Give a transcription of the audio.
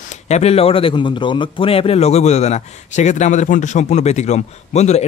অ্যাপেলের লোগোটা দেখুন বন্ধুরা, অন্য ফোনে অ্যাপেলের লোগোই বোঝা যায় না, সেক্ষেত্রে আমাদের ফোনটা সম্পূর্ণ ব্যতিক্রম বন্ধুরা।